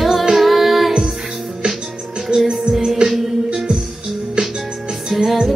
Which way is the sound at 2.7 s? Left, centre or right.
Centre.